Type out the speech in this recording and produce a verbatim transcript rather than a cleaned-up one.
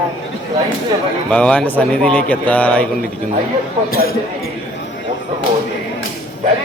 ഭഗവാന്റെ സന്നിധിയിലേക്ക് എത്താറായിക്കൊണ്ടിരിക്കുന്നു.